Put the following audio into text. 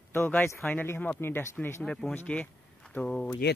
तो guys finally हम अपनी डेस्टिनेशन पे पहुंच गए। तो ये।